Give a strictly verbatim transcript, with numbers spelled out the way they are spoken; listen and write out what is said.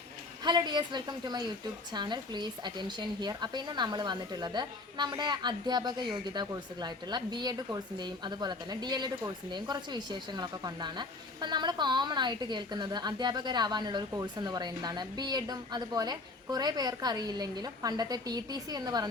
Hello dears, welcome to my YouTube channel. Please attention here. അപ്പോൾ ഇന്ന് നമ്മൾ വന്നിട്ടുള്ളത് നമ്മുടെ അധ്യാപക യോഗ്യതാ കോഴ്സുകളായിട്ടുള്ള ബി എഡ് കോഴ്സിന്റെയും അതുപോലെ തന്നെ ഡി എൽ എഡ് കോഴ്സിന്റെയും കുറച്ച് വിശേഷങ്ങളൊക്കെ കൊണ്ടാണ്. അപ്പം നമ്മൾ കോമൺ ആയിട്ട് കേൾക്കുന്നത് അധ്യാപകരാവാനുള്ള ഒരു കോഴ്സ് എന്ന് പറയുന്നതാണ് ബി എഡും. അതുപോലെ കുറേ പേർക്ക് അറിയില്ലെങ്കിലും പണ്ടത്തെ T T C എന്ന് പറഞ്ഞ.